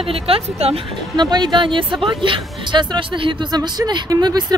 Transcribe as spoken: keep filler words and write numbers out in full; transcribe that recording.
Оставили Катю там на поедание собаки. Сейчас срочно иду за машиной, и мы быстро.